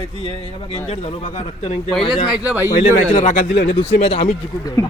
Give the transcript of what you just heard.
माहिती आहे, हे बघा, इंजर्ड झालो बघा, रक्त निघते. पहिल्याच match ला भाई injured पहिले मॅचला झाले. रागात दिले, म्हणजे दुसरी मॅच आम्हीच जिंकू.